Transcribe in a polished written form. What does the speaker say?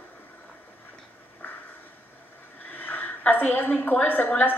Así es, Nicole, según las